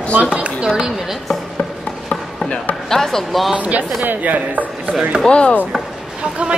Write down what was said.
Lunch is 30 minutes? No. That is a long. Yes, it is. Yeah, it is. It's 30 minutes. Whoa. How come I